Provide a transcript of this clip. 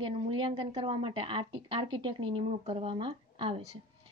મૂલ્યાંકન કરવા માટે આર્કિટેક્ટની નિમણૂક કરવામાં આવે છે.